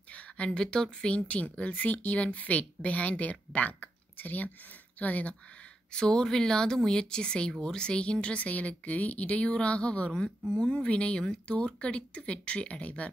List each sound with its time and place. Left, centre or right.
0.1 s speech: centre
5.9 s speech: centre